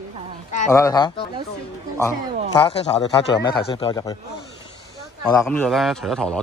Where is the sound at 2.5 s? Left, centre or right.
Centre.